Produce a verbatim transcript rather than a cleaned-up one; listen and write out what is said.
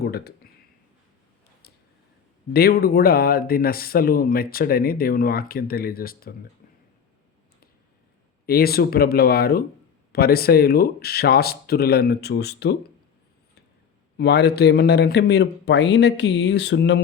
కూడదు. దేవుడు కూడా దీన్ని అస్సలు మెచ్చడని దేవుని వాక్యం తెలియజేస్తుంది. యేసు ప్రభుల వారు పరిసయ్యులు శాస్త్రులను చూస్తూ వారితో ఏమన్నారంటే, మీరు పైనకి సున్నం.